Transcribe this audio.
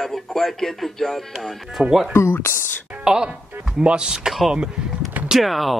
That will quite get the job done. For what? Boots up must come down.